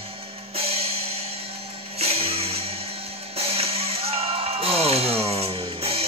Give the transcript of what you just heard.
Oh no.